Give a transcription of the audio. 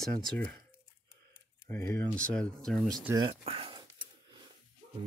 Sensor right here on the side of the thermostat.